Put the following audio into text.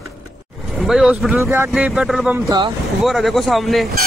भाई हॉस्पिटल के आगे ही पेट्रोल पंप था, वो रहा देखो सामने।